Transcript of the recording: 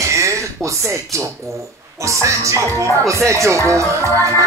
Ũseti ũkũ. Ũseti ũkũ. Ũseti ũkũ.